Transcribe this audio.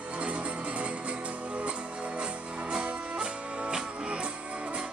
(no speech)